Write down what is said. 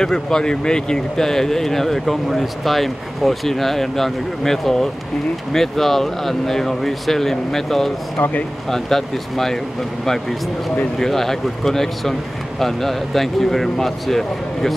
Everybody making in a communist time was in metal, and we selling metals. And that is my business. Because I have good connection, and thank you very much because.